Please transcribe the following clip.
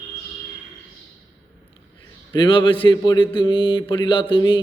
প্রেমাবেশে পড়িলা তুমি।